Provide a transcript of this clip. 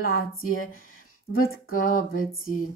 Relație. Văd că veți